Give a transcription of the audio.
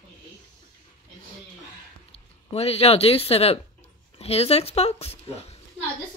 What did y'all do? Set up his Xbox? No. No, this.